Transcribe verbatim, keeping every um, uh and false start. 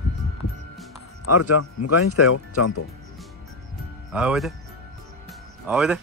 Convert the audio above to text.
あるちゃん、迎えに来たよ、ちゃんと。あ、おいで。あ、おいで。